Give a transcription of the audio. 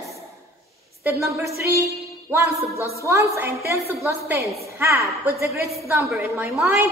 Step number 3, ones plus ones and tens plus tens. ها, put the greatest number in my mind.